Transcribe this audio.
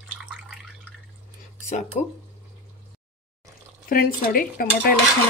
ಸಾಕು ಫ್ರೆಂಡ್ಸ್. ನೋಡಿ, ಟೊಮೊಟೊ ಎಲ್ಲ ಚೆನ್ನಾಗಿ.